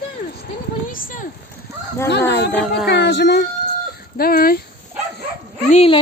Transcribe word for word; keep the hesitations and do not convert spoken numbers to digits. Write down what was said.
Ти не боїшся? Давай, ну, добре, давай. Покажемо. Давай. Ліля.